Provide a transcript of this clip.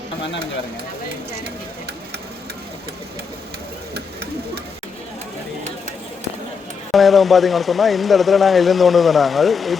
நேரம் பார்த்தீங்கன்னு சொன்னால் இந்த இடத்துல நாங்கள் இருந்து கொண்டு இருந்தோம் நாங்கள்.